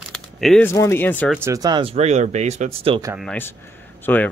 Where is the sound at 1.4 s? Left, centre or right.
Centre.